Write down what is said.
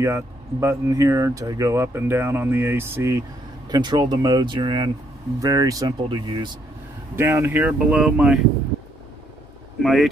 You got button here to go up and down on the AC, control the modes you're in. Very simple to use. Down here below my